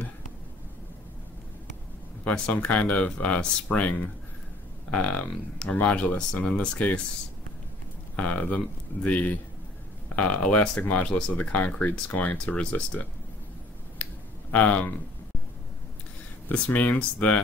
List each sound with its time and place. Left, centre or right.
2.2 s speech: centre
8.2 s speech: centre
14.5 s speech: centre
16.4 s speech: centre